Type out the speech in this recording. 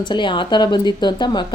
ಒಂದ್ಸಲಿ ಆ ಥರ ಬಂದಿತ್ತು ಅಂತ.